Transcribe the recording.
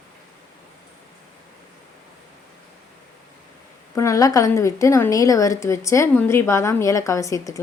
இப்போ நல்லா கலந்து விட்டு நம்ம நெய்யில் வறுத்து வச்ச முந்திரி, பாதாம், ஏலக்காவை சேர்த்துக்கலாம்.